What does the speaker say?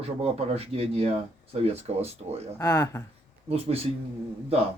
Уже было порождение советского строя. Ну, в смысле, да.